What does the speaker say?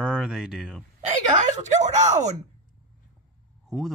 They do. Hey guys, what's going on? Who the